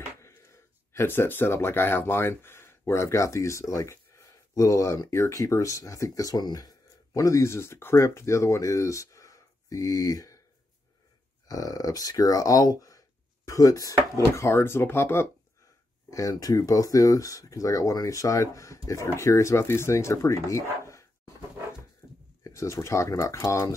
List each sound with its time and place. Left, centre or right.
0.2 s speech: left
6.4 s speech: left
11.4 s speech: left
16.1 s speech: left
22.4 s speech: left